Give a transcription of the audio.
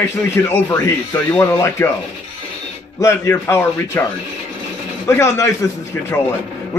Actually can overheat, so you want to let go. Let your power recharge. Look how nice this is controlling.